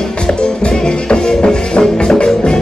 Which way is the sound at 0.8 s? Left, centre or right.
Left.